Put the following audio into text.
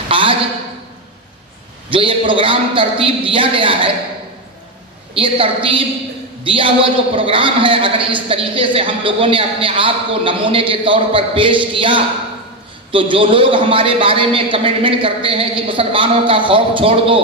आज जो ये प्रोग्राम तरतीब दिया गया है, ये तरतीब दिया हुआ जो प्रोग्राम है, अगर इस तरीके से हम लोगों ने अपने आप को नमूने के तौर पर पेश किया तो जो लोग हमारे बारे में कमिटमेंट करते हैं कि मुसलमानों का खौफ छोड़ दो।